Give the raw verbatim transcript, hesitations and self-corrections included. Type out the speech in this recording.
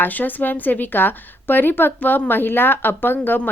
आशा स्वयंसेविका, परिपक्व महिला, अपंग.